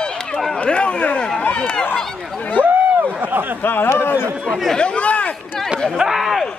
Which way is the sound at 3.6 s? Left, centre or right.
Left.